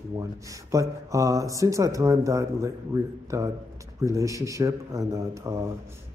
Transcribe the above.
One. But since that time, that relationship and that